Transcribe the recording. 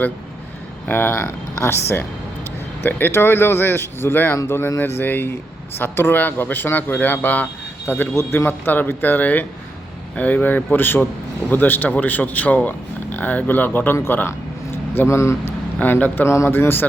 আসছে। তো এটা হইল যে জুলাই আন্দোলনের যেই ছাত্ররা গবেষণা করে বা তাদের বুদ্ধিমত্তার ভিতরে এই পরিষদ, উপদেষ্টা পরিষদ সহ এগুলো গঠন করা, যেমন ডাক্তার মোহাম্মদ ইউনূস।